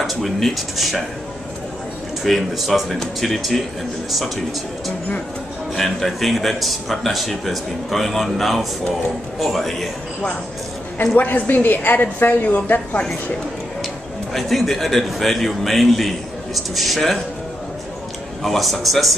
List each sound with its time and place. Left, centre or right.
0.0 s a man's voice: centre
2.2 s a man's voice: centre
5.8 s a man's voice: centre
11.1 s a woman's voice: left
14.3 s a man's voice: centre
18.4 s a man's voice: centre